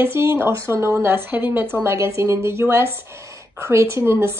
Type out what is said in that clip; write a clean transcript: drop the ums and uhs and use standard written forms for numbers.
Magazine, also known as Heavy Metal Magazine in the US, created in the